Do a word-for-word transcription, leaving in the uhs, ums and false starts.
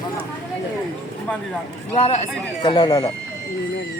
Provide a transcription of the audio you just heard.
ဒီကတော့အဆင်ပြေ ကလောလောလော။ နေနဲ့။